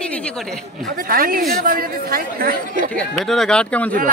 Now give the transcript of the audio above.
ভেতরে গার্ড কেমন ছিল?